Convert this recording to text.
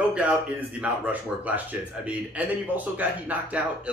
No doubt it is the Mount Rushmore of Clash chins. I mean, and then you've also got, he knocked out